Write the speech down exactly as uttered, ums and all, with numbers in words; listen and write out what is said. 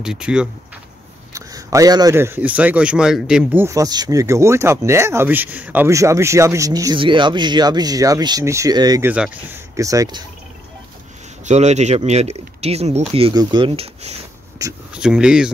Die Tür. Ah ja, Leute, ich zeige euch mal dem Buch, was ich mir geholt habe, ne? Habe ich, habe ich, habe ich, habe ich nicht, habe ich, habe ich, habe ich nicht äh, gesagt, gezeigt. So Leute, ich habe mir diesen Buch hier gegönnt zum Lesen.